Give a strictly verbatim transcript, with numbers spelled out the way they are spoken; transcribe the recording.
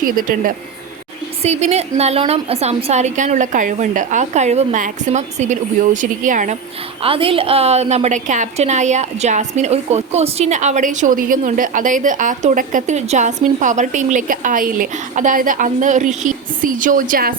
ചെയ്തിട്ടുണ്ട്. സിബിന് നല്ലോണം സംസാരിക്കാനുള്ള കഴിവുണ്ട്. ആ കഴിവ് മാക്സിമം സിബിൻ ഉപയോഗിച്ചിരിക്കുകയാണ്. അതിൽ നമ്മുടെ ക്യാപ്റ്റനായ ജാസ്മിൻ ഒരു ക്വസ്റ്റ്യൻ അവിടെ ചോദിക്കുന്നുണ്ട്. അതായത് ആ തുടക്കത്തിൽ ജാസ്മിൻ പവർ ടീമിലേക്ക് ആയില്ലേ, അതായത് അന്ന് ഋഷി, സിജോ, ജാസ്മിൻ.